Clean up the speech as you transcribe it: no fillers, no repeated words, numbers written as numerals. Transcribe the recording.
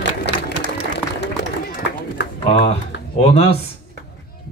А у нас.